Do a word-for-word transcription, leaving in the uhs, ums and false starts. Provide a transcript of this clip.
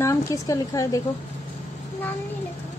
नाम किसका लिखा है देखो। नाम नहीं लिखा।